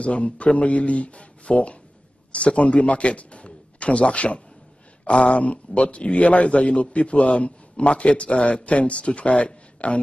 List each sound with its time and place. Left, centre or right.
0.0 s a man's voice: left
9.3 s a man's voice: left
9.8 s speech: left